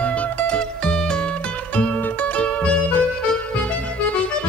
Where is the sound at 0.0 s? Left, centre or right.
Left.